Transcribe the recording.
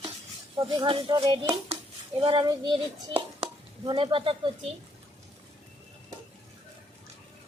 Copy ঘন্ট ready. এবার আমি দিয়ে দিচ্ছি ধনে পাতা কুচি।